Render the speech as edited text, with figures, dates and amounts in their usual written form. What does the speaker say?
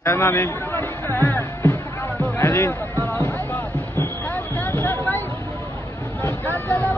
क्या नाम है? जी।